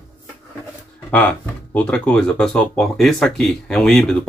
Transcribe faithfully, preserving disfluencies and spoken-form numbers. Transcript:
Ah, outra coisa, pessoal, esse aqui é um híbrido.